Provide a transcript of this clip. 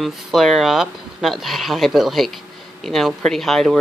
Flare up, not that high, but like, you know, pretty high to where